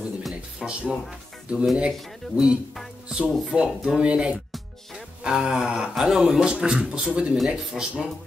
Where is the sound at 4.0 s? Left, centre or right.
Centre.